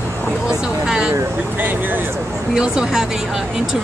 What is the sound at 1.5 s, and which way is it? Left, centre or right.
Speech, right.